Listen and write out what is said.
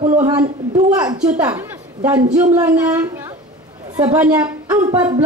Juta dan jumlahnya sebanyak 14.